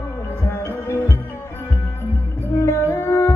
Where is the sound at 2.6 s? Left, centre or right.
Left.